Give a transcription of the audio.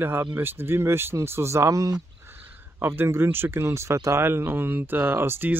Haben möchten. Wir möchten zusammen auf den Grundstücken uns verteilen und aus diesem